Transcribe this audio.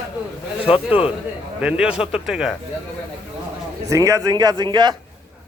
70। ভেন্ডিও 70 টাকা। ঝিঙ্গা ঝিঙ্গা ঝিঙ্গা।